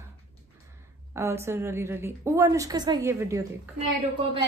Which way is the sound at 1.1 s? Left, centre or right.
Centre.